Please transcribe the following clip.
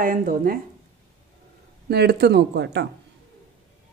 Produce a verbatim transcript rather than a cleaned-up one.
ആയെന്ന് തോന്നേ, ഒന്ന് എടുത്ത് നോക്കുക കേട്ടോ.